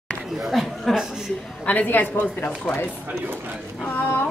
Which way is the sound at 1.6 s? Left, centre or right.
Left.